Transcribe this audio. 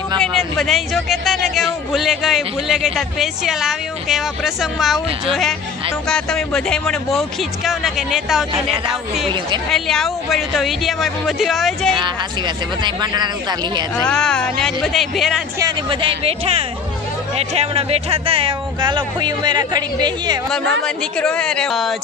કહીને બધા જો કહેતા ને કે હું ભૂલે ગઈ, ભૂલે ગઈ, તો સ્પેશિયલ આવ્યું કે એવા પ્રસંગમાં આવવું જ જોઈએ. હું કા તમે બધાય મને બહુ ખીચકાવ ને કે નેતા આવતી, નેતા આવતી, એટલે આવવું પડ્યું. તો વિડીયામાં પણ બધું આવે જાય. હા, સાચી વાત છે. બધા બાંડણા ઉતાર લીધા. હા, અને આજ બધા ભેરા થયા ને બધા બેઠા હેઠે, હમણાં બેઠા હતા. હું કાલો ફૂયું મેરા ઘડીક બેહીએ. મારા મામા દીકરો હે.